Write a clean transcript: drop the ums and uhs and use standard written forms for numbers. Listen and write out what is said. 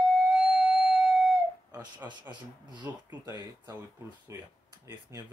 Aż brzuch tutaj cały pulsuje. Jest.